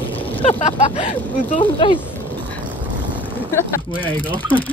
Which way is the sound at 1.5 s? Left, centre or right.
Centre.